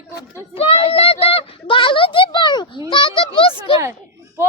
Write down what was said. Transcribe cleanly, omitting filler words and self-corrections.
করলে তো ভালো দিয়ে পারো, তা তো।